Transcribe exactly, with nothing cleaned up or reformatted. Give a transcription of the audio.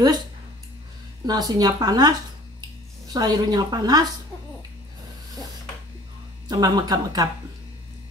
Terus nasinya panas, sayurnya panas, tambah mekap-mekap.